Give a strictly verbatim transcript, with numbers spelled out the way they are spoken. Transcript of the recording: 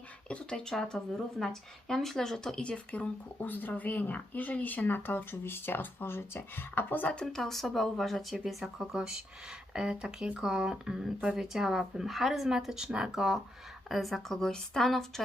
I tutaj trzeba to wyrównać. Ja myślę, że to idzie w kierunku uzdrowienia, jeżeli się na to oczywiście otworzycie. A poza tym ta osoba uważa Ciebie za kogoś e, takiego, mm, powiedziałabym, charyzmatycznego, e, za kogoś stanowczego.